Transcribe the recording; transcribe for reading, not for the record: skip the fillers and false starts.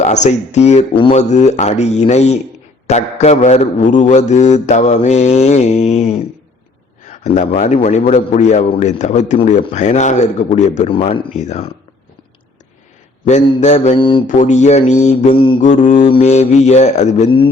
அசைத்தீர் உமது அடியினை தக்கவர் உருவது தவமே. அந்த மாதிரி வழிபடக்கூடிய அவருடைய தவத்தினுடைய பயனாக இருக்கக்கூடிய பெருமான் நீதான். வெந்த வெண் பொடியணி வெங்குரு மேவிய, அது வெந்த